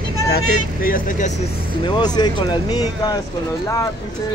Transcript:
La gente ya está que hace su negocio ahí con las micas, con los lápices.